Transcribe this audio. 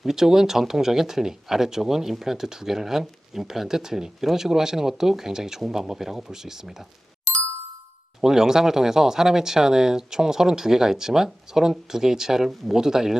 위쪽은 전통적인 틀니, 아래쪽은 임플란트 두 개를 한 임플란트 틀니, 이런 식으로 하시는 것도 굉장히 좋은 방법이라고 볼 수 있습니다. 오늘 영상을 통해서 사람의 치아는 총 32개가 있지만 32개의 치아를 모두 다 잃는